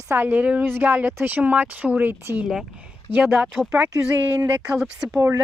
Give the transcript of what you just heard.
Parsellere rüzgarla taşınmak suretiyle ya da toprak yüzeyinde kalıp sporlar.